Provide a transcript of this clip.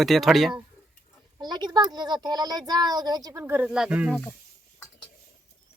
होते थोडी. हा. लगेच भाजलं जातं, ह्याला लय जाळ घ्यायची पण गरज लागत नाही का.